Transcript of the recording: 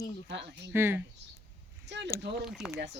हाँ, હિંગુ. ચાલો, થોડું થયું જાસો.